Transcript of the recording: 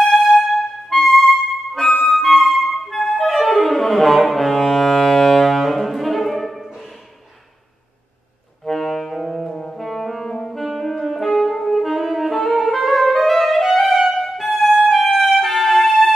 (no speech)